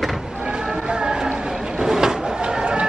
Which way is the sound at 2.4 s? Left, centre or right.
Right.